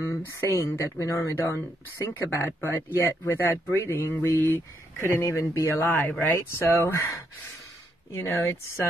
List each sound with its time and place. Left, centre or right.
0.0 s speech: left
2.3 s speech: left
5.8 s speech: centre
6.3 s speech: left